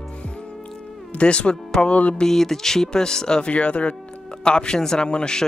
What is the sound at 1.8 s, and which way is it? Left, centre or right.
Music, left.